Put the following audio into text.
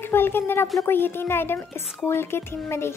के अंदर आप लोग को ये तीन आइटम स्कूल के थीम में देखने।